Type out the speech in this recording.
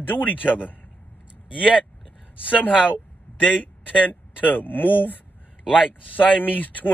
Do with each other. Yet, somehow, they tend to move like Siamese twins.